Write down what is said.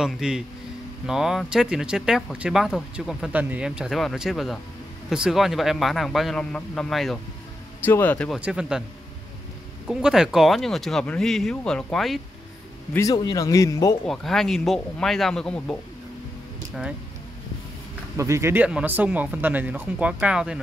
Thì nó chết thì nó chết tép hoặc chết bát thôi, chứ còn phân tần thì em chả thấy bảo nó chết bao giờ. Thực sự các bạn như vậy, em bán hàng bao nhiêu năm nay rồi, chưa bao giờ thấy bảo chết phân tần. Cũng có thể có nhưng ở trường hợp nó hy hữu và nó quá ít. Ví dụ như là 1.000 bộ hoặc 2.000 bộ may ra mới có một bộ. Đấy. Bởi vì cái điện mà nó xông vào phân tần này thì nó không quá cao nên.